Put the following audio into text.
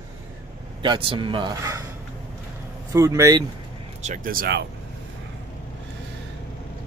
Got some food made. Check this out.